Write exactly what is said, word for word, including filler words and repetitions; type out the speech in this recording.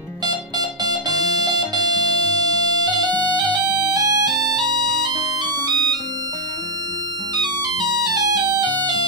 (no speech)